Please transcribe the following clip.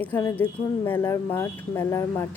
এখানে দেখুন মেলার মাঠ। মেলার মাঠে।